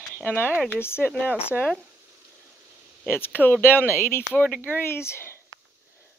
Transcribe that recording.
And I are just sitting outside. It's cooled down to 84 degrees.